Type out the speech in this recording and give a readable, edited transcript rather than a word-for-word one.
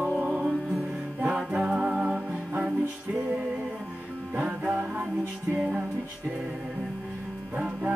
Да-да, о мечте, да-да, о мечте, о мечте, да-да.